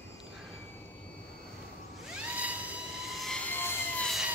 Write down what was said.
(no speech)